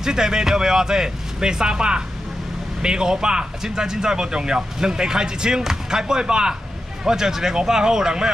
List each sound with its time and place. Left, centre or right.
0.0 s speech: centre